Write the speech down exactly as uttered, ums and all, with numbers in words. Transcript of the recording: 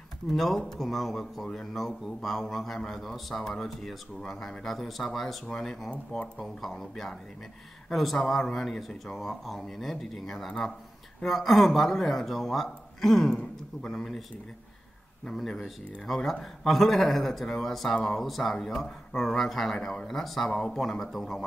Node command ကိုပဲခေါ်ပြီးတော့ node ကိုဘာကို run ခိုင်းမလဲဆိုတော့ server dot J S ကို run ခိုင်းမယ်။ဒါဆိုရင် server is running on port သုံးထောင်လို့ပြနေလိမ့်မယ်။အဲ့လို server run နေရဆိုရင်ကျွန်တော်ကအောင်မြင်တယ်ဒီသင်ခန်းစာနော်။အဲ့တော့ဘာလို့လဲတော့ကျွန်တော်ကအခုဘယ်နှမိနစ်ရှိလဲ။နှစ်မိနစ်ပဲရှိတယ်ဟုတ်ပြီနော်။ဘာလို့လဲဆိုတော့ကျွန်တော်က server ကိုစပြီးတော့ run ခိုင်းလိုက်တာပေါ့ဗျာနော်။ Server ကို port number သုံးထောင်မှာ